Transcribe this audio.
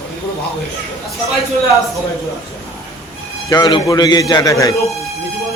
সবাই চলে আসছে। চল উপরে গিয়ে চাটা খাই।